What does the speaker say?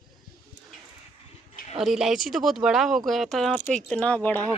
और इलायची तो बहुत बड़ा हो गया था यहाँ पे, इतना बड़ा हो।